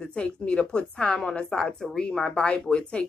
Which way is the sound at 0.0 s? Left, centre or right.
Centre.